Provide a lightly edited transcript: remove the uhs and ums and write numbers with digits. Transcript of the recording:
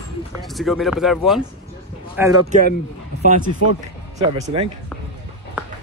Just to go meet up with everyone. Ended up getting a fancy fork service, I think.